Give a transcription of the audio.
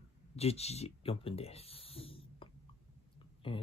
11時4分です。